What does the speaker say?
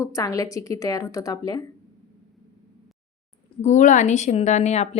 खूप चांगल्या चिक्की तयार होतात आपल्या. गूळ आणि शेंगदाणे आपल्या.